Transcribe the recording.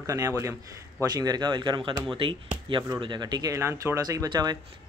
का नया volume washing where का, वेलकम ख़त्म होते ही ये अपलोड हो जाएगा, ठीक है। ऐलान थोड़ा सा ही बचा हुआ है।